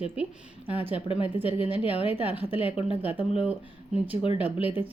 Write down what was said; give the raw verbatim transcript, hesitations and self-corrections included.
చెప్పి చెప్పడం అయితే జరిగిందండి. ఎవరైతే అర్హత లేకుండా గతంలో నుంచి కూడా డబ్బులు అయితే.